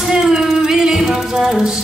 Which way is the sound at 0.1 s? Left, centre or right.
Centre.